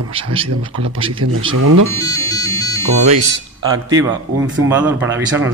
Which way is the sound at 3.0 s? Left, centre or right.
Centre.